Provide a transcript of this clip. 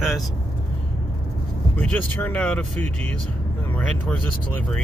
Guys, we just turned out of Fuji's and we're heading towards this delivery.